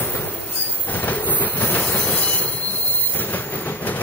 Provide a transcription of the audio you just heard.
(no speech)